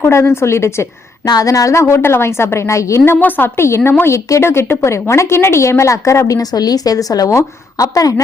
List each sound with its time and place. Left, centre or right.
0.0 s a woman's voice: left
1.2 s a woman's voice: left
3.0 s a woman's voice: left
7.3 s a woman's voice: left